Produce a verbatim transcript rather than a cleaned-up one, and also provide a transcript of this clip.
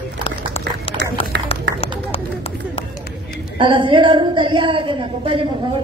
A la señora Ruth Aliaga, que me acompañe, por favor.